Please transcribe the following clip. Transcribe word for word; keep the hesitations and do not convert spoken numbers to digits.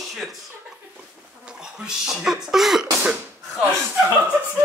Shit. Oh shit. Gast.